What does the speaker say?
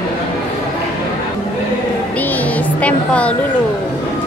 Di stempel dulu.